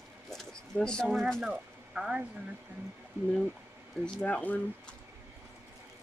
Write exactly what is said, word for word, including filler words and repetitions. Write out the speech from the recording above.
That was this one. It don't have no eyes or nothing. Nope. There's that one.